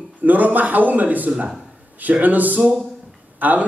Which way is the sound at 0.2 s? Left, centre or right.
Right.